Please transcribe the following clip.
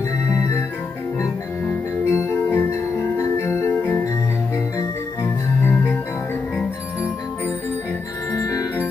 (no speech)